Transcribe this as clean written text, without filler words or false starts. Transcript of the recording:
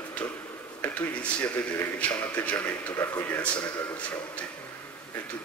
E tu inizi a vedere che c'è un atteggiamento d'accoglienza nei tuoi confronti. E tu